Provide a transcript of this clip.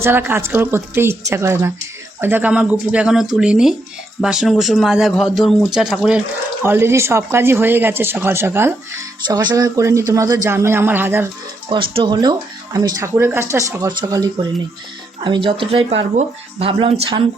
ছাড়া কাজকর্ম করতেই ইচ্ছা করে না। ওই দেখো আমার গুপুকে এখনও তুলিনি, বাসন কুসন মাজা, ঘর দোর মুছা, ঠাকুরের অলরেডি সব কাজই হয়ে গেছে সকাল সকাল। সকাল সকাল করে নিই, তোমরা তো জানোই আমার হাজার কষ্ট হলেও আমি ঠাকুরের কাজটা সকাল সকালই করে নিই। আমি যতটাই পারবো। ভাবলাম ছান।